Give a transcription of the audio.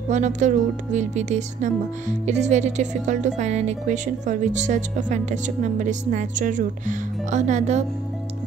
One of the root will be this number. It is very difficult to find an equation for which such a fantastic number is natural root. Another